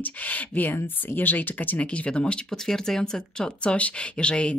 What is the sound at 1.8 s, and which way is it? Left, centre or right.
Speech, left.